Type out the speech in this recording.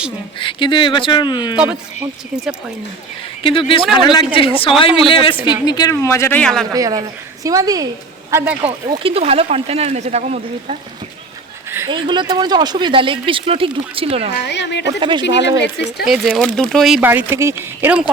কিন্তু এবছর তবে চিকেন চাপ হয়নি। মনে কিন্তু বেশ ভালো লাগছে, হলো কি জানি, আমার সবাই মিলে বেশ মনে পড়ছে না। পিকনিকের মজাটাই আলাদা। মজাটাই আলাদা। সীমাদি, আর দেখো ও কিন্তু ভালো কন্টেনার এনেছে, দেখো মধুমিতা। এইগুলোতে মনে হচ্ছে অসুবিধা, লেগ পিসগুলো ঠিক ঢুকছিল না। ওরটা বেশ ভালো হয়েছে। এই যে ওর দুটো এই বাড়ি থেকেই এরকম।